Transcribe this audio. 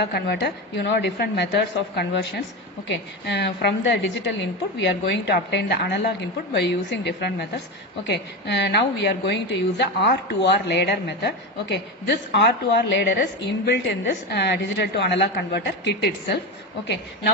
Converter, you know different methods of conversions. Okay, from the digital input we are going to obtain the analog input by using different methods. Okay, now we are going to use the R2R ladder method. Okay, this R2R ladder is inbuilt in this digital to analog converter kit itself. Okay, now.